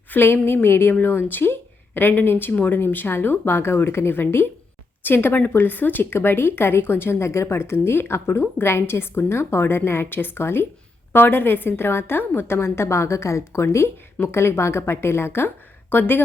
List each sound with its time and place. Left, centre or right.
0.1 s a woman's voice: left